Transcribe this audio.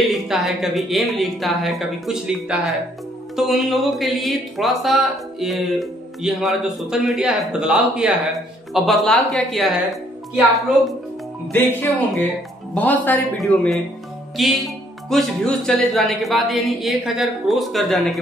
लिखता है, कभी एम लिखता है, कभी कुछ लिखता है। तो उन लोगों के लिए थोड़ा सा ये हमारा जो सोशल मीडिया है बदलाव किया है। और बदलाव क्या किया है कि आप लोग देखे होंगे बहुत सारे वीडियो में कि कुछ व्यूज चले जाने के बाद, यानी 1000 क्रॉस कर जाने के।